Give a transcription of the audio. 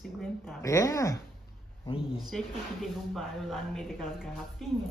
Se aguentar. É? Olha. Não sei o que que derrubaram lá no meio daquelas garrafinhas.